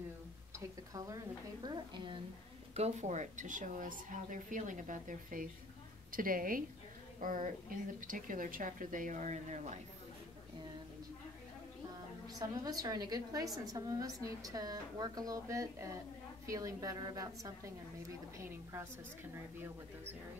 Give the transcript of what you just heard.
Take the color and the paper and go for it to show us how they're feeling about their faith today or in the particular chapter they are in their life. And some of us are in a good place and some of us need to work a little bit at feeling better about something, and maybe the painting process can reveal what those areas